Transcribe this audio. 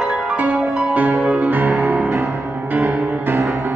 (no speech)